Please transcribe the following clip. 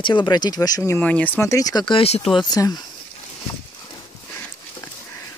Хотела обратить ваше внимание. Смотрите, какая ситуация.